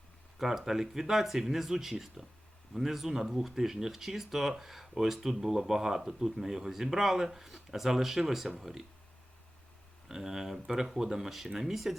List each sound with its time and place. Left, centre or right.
0.3 s speech: centre
10.1 s speech: centre